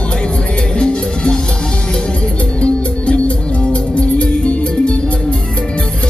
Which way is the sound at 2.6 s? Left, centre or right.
Left.